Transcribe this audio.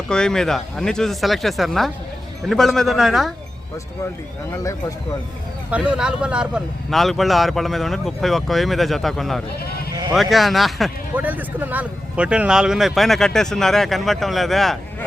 1,000 మీద అన్ని చూసి సెలెక్ట్ చేశారనా? ఎన్ని పళ్ళ మీద ఉన్నాయనా? First quality అంగళ్ళ, first quality. పళ్ళు 4 పళ్ళు, 6 పళ్ళు. 4 పళ్ళు 6 పళ్ళ మీద ఉన్నట్టు 31,000 మీద జత కొన్నారు. ఓకే అన్న. హోటల్ తీసుకున్న 4. పొట్టేలు 4 ఉన్నాయి. పైన కట్టేస్తున్నారే, కనబడటం లేదా?